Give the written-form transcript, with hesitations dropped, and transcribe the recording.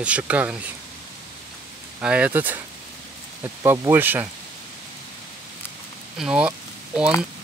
Шикарный. А этот побольше. Но он.